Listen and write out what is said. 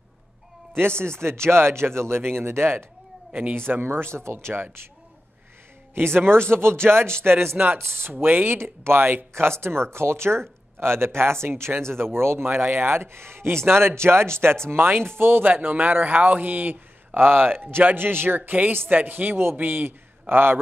This is the judge of the living and the dead, and he's a merciful judge. He's a merciful judge that is not swayed by custom or culture, the passing trends of the world, might I add. He's not a judge that's mindful that no matter how he judges your case, that he will be